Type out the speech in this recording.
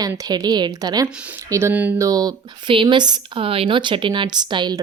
ಅಂತ ಹೇಳಿ ಹೇಳ್ತಾರೆ. ಇದೊಂದು ಫೇಮಸ್ ಏನೋ ಚೆಟ್ಟಿನಾಡ್ ಸ್ಟೈಲ್.